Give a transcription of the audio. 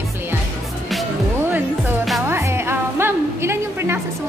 Empleyado. Yun. So, tama eh. Ma'am, ilan yung prinocess mo?